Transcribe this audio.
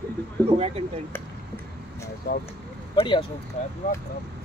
हो गया कंटेंट। भाई साहब। बढ़िया शौक था यार, दिमाग खराब।